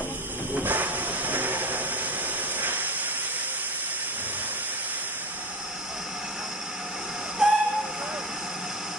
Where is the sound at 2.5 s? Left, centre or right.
Right.